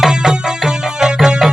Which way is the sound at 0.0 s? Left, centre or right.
Centre.